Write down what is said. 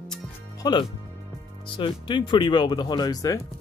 Holo. So doing pretty well with the holos there.